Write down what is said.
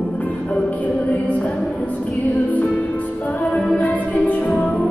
Achilles and his gifts, Spider-Man's control.